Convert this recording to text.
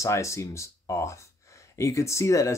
Size seems off. And you could see that as